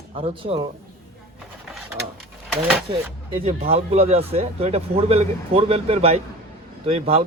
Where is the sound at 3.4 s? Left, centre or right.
Right.